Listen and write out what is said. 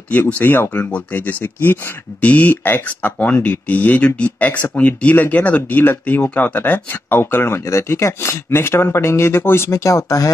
है उसे ही अवकलन बोलते हैं। जैसे कि dx upon dt, ये जो dx upon ये d लग गया ना, तो d लगते ही वो क्या होता है, अवकलन बन जाता है, ठीक है। नेक्स्ट अपन पढ़ेंगे, देखो इसमें क्या होता है।